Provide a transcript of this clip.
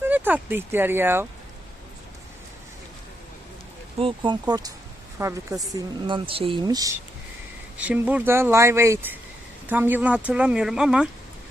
Ne tatlı ihtiyar ya. Bu Concord fabrikasının şeyiymiş. Şimdi burada Live Aid. Tam yılını hatırlamıyorum ama.